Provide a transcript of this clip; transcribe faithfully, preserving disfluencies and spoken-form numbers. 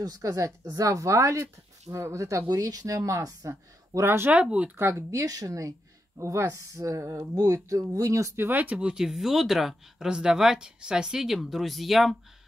Сказать, завалит вот эта огуречная масса. Урожай будет как бешеный. У вас будет, вы не успеваете, будете ведра раздавать соседям, друзьям.